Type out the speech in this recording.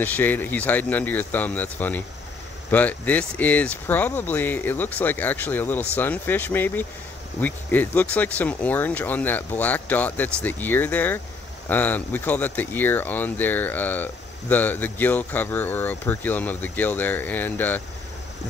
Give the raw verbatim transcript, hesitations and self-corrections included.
The shade, he's hiding under your thumb, that's funny. But this is probably, it looks like actually a little sunfish maybe. We, it looks like some orange on that black dot that's the ear there. Um, we call that the ear on their, uh, the, the gill cover or operculum of the gill there. And uh,